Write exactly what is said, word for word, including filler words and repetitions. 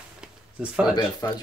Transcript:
This is fudge. A little bit of fudge.